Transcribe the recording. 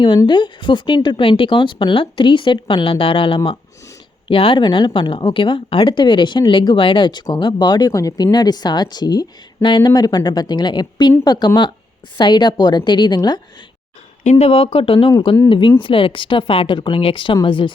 நீங்கள் வந்து 15 to 20 counts பண்ணலாம், 3 செட் பண்ணலாம் தாராளமாக. யார் வேணாலும் பண்ணலாம், ஓகேவா? அடுத்த வேரியேஷன், லெக் வைடாக வச்சுக்கோங்க. பாடியை கொஞ்சம் பின்னாடி சாய்ச்சி நான் எந்த மாதிரி பண்ணுறேன் பார்த்தீங்களா? என் பின் பக்கமாக சைடாக போகிறேன், தெரியுதுங்களா? இந்த ஒர்க் அவுட் வந்து உங்களுக்கு வந்து இந்த விங்ஸில் எக்ஸ்ட்ரா ஃபேட் இருக்கும் இல்லைங்க, எக்ஸ்ட்ரா மசில்ஸ்.